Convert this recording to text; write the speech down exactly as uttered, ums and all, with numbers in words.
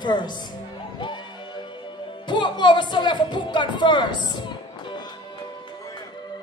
First. Portmore, so we have to put God first.